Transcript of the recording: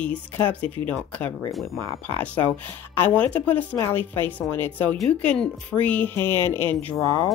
These cups if you don't cover it with Mod Podge. So I wanted to put a smiley face on it, so you can freehand and draw.